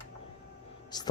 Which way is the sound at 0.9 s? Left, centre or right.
Centre.